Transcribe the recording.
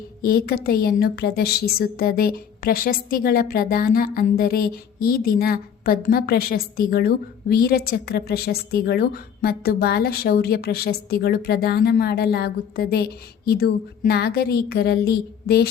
ಏಕತೆಯನ್ನು ಪ್ರದರ್ಶಿಸುತ್ತದೆ. ಪ್ರಶಸ್ತಿಗಳ ಪ್ರದಾನ ಅಂದರೆ ಈ ದಿನ ಪದ್ಮ ಪ್ರಶಸ್ತಿಗಳು, ವೀರಚಕ್ರ ಪ್ರಶಸ್ತಿಗಳು ಮತ್ತು ಬಾಲಶೌರ್ಯ ಪ್ರಶಸ್ತಿಗಳು ಪ್ರದಾನ ಮಾಡಲಾಗುತ್ತದೆ. ಇದು ನಾಗರಿಕರಲ್ಲಿ ದೇಶ.